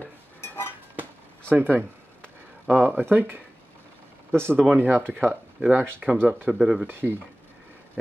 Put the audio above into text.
Same thing. I think this is the one you have to cut. It actually comes up to a bit of a T.